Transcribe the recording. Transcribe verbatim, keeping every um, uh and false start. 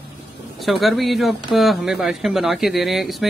अच्छा वकार भाई, ये जो आप हमें आइसक्रीम बना के दे रहे हैं, इसमें।